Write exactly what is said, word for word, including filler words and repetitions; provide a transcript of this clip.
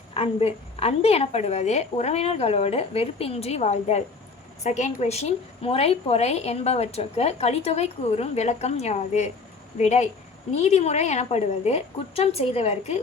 அன்பு. அன்பு எனப்படுவது உறவினர்களோடு வெறுப்பின்றி வாழ்தல். செகண்ட் கொஷின், முறை பொறை என்பவற்றுக்கு கலித்தொகை கூறும் விளக்கம் யாது? விடை: நீதிமுறை எனப்படுவது குற்றம் செய்தவர்க்கு.